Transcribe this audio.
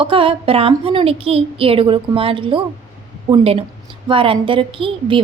ఒక బ్రాహ్మణునికి ఏడుగురు కుమారులు ఉండెను. వారందరికీ.